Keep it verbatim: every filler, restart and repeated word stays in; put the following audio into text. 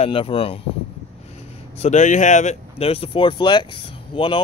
Enough room. So there you have it. There's the Ford Flex, one.